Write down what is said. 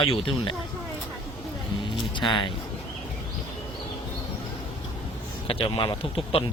อยู่ที่นู่นแหละ ใช่ค่ะทุกเดือน อืมใช่ ก็จะมาทุกๆต้น